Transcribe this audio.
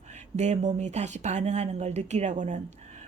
내 몸이 다시 반응하는 걸 느끼라고는.